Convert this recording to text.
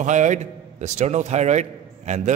The sternothyroid, and the